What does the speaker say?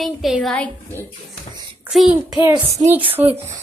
Think they like me. Clean pair of sneaks with.